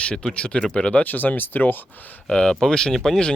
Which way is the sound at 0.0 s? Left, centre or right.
Centre.